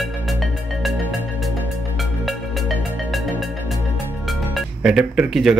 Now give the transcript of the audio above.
Adapter की जगह।